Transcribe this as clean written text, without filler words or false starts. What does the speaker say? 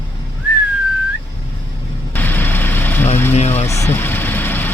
남미에 왔어.